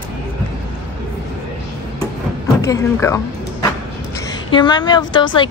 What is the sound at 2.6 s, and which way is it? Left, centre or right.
Speech, centre.